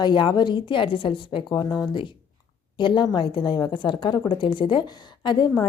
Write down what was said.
ಯಾವ ರೀತಿ ಅರ್ಜಿ ಸಲ್ಲಿಸಬೇಕು ಅನ್ನೋ ಒಂದು ಎಲ್ಲ ಮಾಹಿತಿನ ಇವಾಗ ಸರ್ಕಾರ ಕೂಡ ತಿಳಿಸಿದೆ. ಅದೇ.